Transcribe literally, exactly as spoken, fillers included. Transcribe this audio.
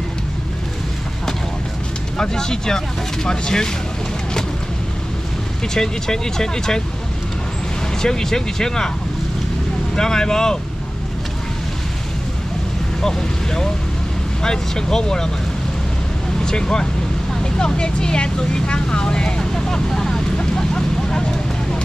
啊，这四只，嘛一千，一千，一千，一千，一千，一千，一千，一千啊！人爱无？哦，有啊，爱一千块无人爱，一千块。你讲这起来做鱼汤好咧。